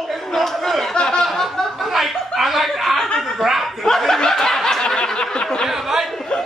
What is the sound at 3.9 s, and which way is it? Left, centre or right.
Snicker, centre.